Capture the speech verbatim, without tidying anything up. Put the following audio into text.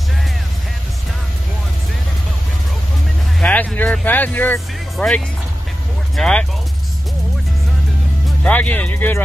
Passenger, passenger, brakes. You all right? Try again. You're good right.